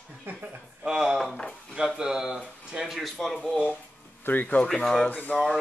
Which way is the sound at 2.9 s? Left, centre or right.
Centre.